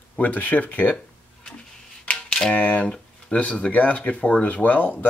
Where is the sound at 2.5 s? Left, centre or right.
Left.